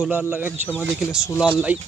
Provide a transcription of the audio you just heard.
Solar লাগাইছে আমাদের এখানে, সোলার লাইট।